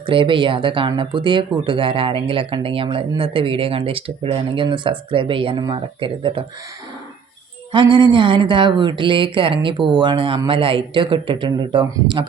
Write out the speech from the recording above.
Subscribe ചെയ്യാതെ കാണുന്ന പുതിയ കൂട്ടുകാരാരെങ്കിലൊക്കെ ഉണ്ടെങ്കിൽ നമ്മൾ ഇന്നത്തെ വീഡിയോ കണ്ട് ഇഷ്ടപ്പെടുകയാണെങ്കിൽ ഒന്ന് സബ്സ്ക്രൈബ് ചെയ്യാനും മറക്കരുത് കേട്ടോ. അങ്ങനെ ഞാനിതാ വീട്ടിലേക്ക് ഇറങ്ങി പോവുകയാണ്. അമ്മ ലൈറ്റൊക്കെ ഇട്ടിട്ടുണ്ട് കേട്ടോ. അപ്പോൾ.